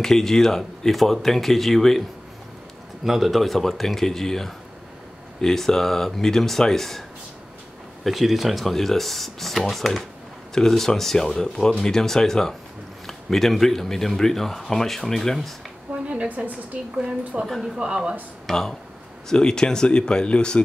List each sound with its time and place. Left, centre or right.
0.0 s speech: centre
3.0 s speech: centre
8.0 s speech: centre
16.1 s a woman's voice: right
17.5 s speech: centre
17.7 s a woman's voice: centre
18.5 s speech: centre